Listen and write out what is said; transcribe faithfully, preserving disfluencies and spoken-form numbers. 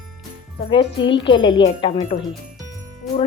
सगळे सील केलेली आहेत टोमॅटो ही. पूर्ण.